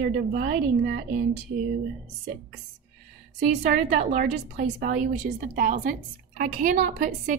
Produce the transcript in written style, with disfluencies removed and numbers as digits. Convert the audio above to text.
They're dividing that into 6. So you start at that largest place value, which is the thousandths. I cannot put 6.